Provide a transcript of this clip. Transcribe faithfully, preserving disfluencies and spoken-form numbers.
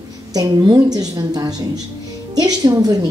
Tem muitas vantagens. Este é um verniz.